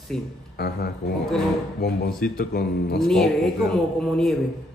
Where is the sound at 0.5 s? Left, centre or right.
Left.